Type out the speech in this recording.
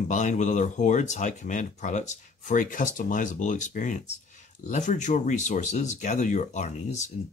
Combined with other Hordes High Command products for a customizable experience. Leverage your resources, gather your armies, and